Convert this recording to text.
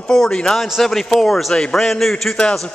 40974 is a brand new 2000.